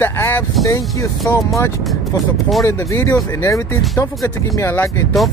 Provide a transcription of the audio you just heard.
The apps, thank you so much for supporting the videos and everything. Don't forget to give me a like and don't